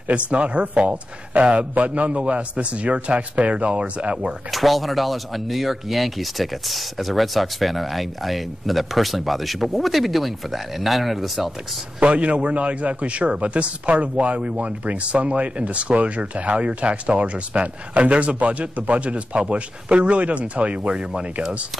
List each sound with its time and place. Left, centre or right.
0.1 s a man's voice: right
4.5 s speech: centre
12.0 s a man's voice: right